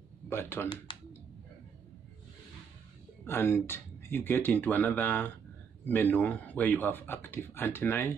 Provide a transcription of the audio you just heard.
button, and you get into another menu where you have active antennae.